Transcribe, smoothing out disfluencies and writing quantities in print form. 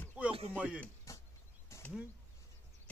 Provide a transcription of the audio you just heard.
U ya kuma yini?